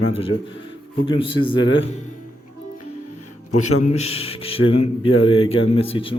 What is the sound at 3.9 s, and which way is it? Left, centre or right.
Speech, left.